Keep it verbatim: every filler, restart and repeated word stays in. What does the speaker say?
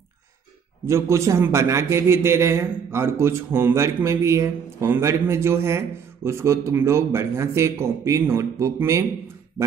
जो कुछ हम बना के भी दे रहे हैं और कुछ होमवर्क में भी है। होमवर्क में जो है उसको तुम लोग बढ़िया से कॉपी नोटबुक में।